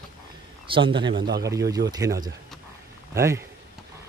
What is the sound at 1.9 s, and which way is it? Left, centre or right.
Speech, centre.